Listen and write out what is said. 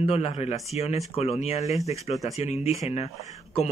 Las relaciones coloniales de explotación indígena, como.